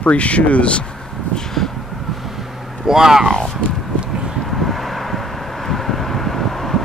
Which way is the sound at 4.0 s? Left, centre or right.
Right.